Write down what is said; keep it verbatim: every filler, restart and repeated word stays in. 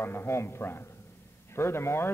On the home front. Furthermore,